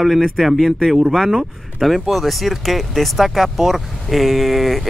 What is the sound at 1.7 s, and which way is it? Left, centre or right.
Speech, centre.